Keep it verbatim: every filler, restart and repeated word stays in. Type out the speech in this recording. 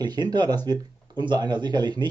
Hinter. Das wird unser einer sicherlich nicht.